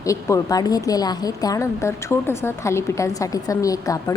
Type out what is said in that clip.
एक पोळपाट घेतलेला आहे. त्यानंतर छोटंसं थालीपीठांसाठीचं मी एक कापड.